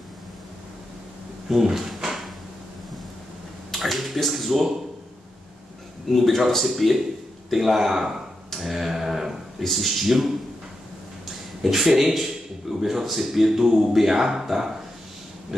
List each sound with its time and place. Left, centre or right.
1.5 s speech: centre
3.7 s a sound: centre
6.0 s a man's voice: centre
8.5 s a sound: centre
9.6 s speech: centre
11.6 s a man's voice: centre